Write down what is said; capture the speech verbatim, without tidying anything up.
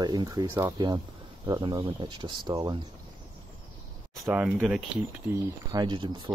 Increase R P M, but at the moment it's just stalling. So I'm gonna keep the hydrogen